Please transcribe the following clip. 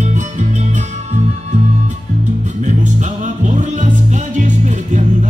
Me gustaba por las calles verte andar.